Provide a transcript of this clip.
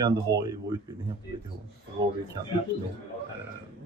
Ändå har i vår utbildning här på BTH och vad vi kan uppnå.